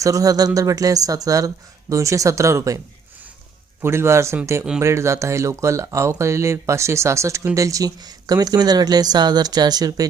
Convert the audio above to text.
सर्वसाधारण दर भेटले 7217 रुपये. पुढील बाजार समिती उमरेड जात आहे लोकल. आवक आलेले 566 क्विंटलची. कमीत कमी दर भेटले 6400 रुपये.